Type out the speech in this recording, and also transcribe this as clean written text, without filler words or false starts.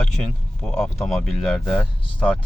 Lakin bu avtomobillərdə starter.